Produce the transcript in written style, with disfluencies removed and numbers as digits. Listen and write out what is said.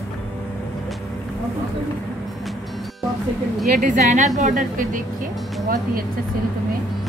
ये designer border पे देखिए, बहुत ही अच्छा सिल्क में।